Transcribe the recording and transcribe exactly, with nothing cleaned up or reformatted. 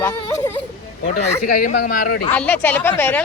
Photo വെച്ച് കഴിയുമ്പോ അങ്ങ് മാറോടി. അല്ല, ചിലപ്പോ വിരൽ.